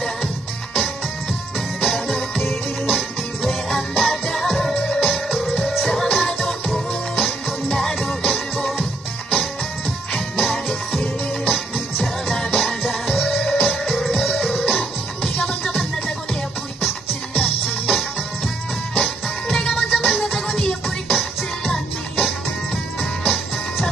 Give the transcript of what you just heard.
내 번호는 왜 안 받아? 전화도 울고 나도 울고 할 말 있으면 전화 받아. 네가 먼저 만나자고 내 옆구리 콕 찔렀지. 내가 먼저 만나자고 네 옆구리 콕 찔렀니.